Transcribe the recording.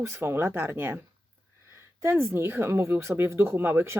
Swą latarnię. Ten z nich, mówił sobie w duchu mały książę,